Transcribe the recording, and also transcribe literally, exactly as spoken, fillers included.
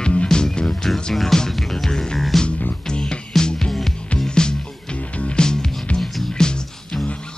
Dance my life away.